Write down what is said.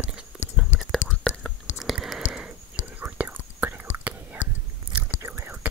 Y no me está gustando. Y digo, yo creo que si yo veo que